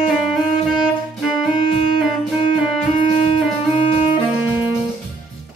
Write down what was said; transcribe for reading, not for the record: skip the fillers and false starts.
(no speech)